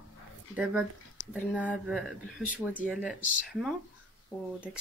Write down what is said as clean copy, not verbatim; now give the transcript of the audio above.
دابا درناها بالحشوه ديال الشحمه وداك.